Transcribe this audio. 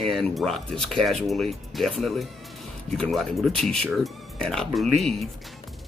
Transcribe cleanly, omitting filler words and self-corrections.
Rock this casually, definitely. You can rock it with a t-shirt, and I believe